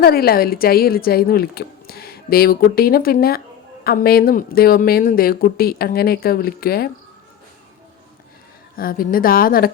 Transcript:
അറിയില്ല, വലിച്ചായി വലിച്ചായി എന്ന് വിളിക്കും. ദേവക്കുട്ടീനെ പിന്നെ അമ്മയെന്നും ദൈവമ്മയെന്നും ദേവക്കുട്ടി അങ്ങനെയൊക്കെ വിളിക്കുവേ. പിന്നെ ദാ.